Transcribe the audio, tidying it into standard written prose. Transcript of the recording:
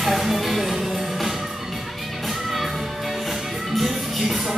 Has no limit. Your gift keeps on.